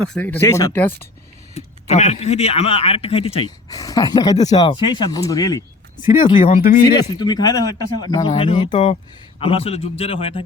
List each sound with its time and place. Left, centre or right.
0.0 s speech: centre
1.5 s a man's voice: left
7.1 s a man's voice: centre